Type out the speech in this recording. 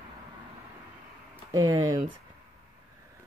And